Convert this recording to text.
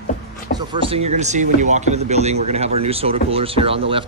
So first thing you're gonna see when you walk into the building, we're gonna have our new soda coolers here on the left.